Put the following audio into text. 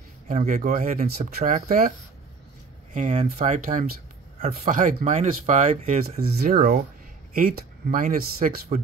And I'm going to go ahead and subtract that. And 5 minus 5 is 0. 8 minus 6 would